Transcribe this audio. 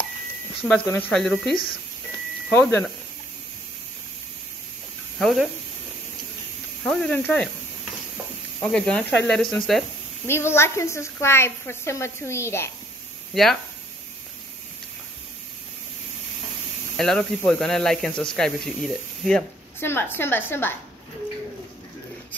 Simba's gonna try a little piece. Hold it. Hold it. Hold it and try it. Okay, do you wanna try lettuce instead? Leave a like and subscribe for Simba to eat it. Yeah. A lot of people are gonna like and subscribe if you eat it. Yeah. Simba, Simba, Simba.